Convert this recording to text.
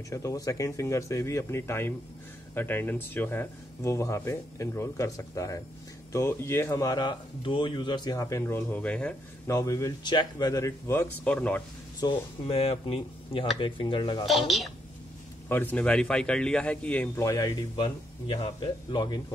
है तो वो सेकेंड फिंगर से भी अपनी टाइम अटेंडेंस जो है वो वहाँ पे एनरोल कर सकता है। तो ये हमारा दो यूजर्स यहाँ पे एनरोल हो गए हैं। Now we will check whether it works or not. So मैं अपनी यहाँ पे एक फिंगर लगाता हूँ और इसने वेरीफाई कर लिया है कि ये एम्प्लॉय आईडी 1 यहाँ पे लॉगिन।